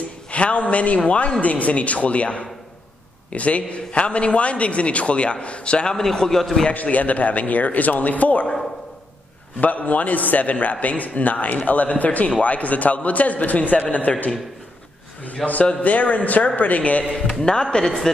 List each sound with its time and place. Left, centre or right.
0.3 s a man's voice: left
5.9 s speech: centre
6.7 s a man's voice: left
9.6 s a man's voice: left
14.1 s a man's voice: left
15.4 s a man's voice: centre
15.8 s a man's voice: left
17.3 s speech: centre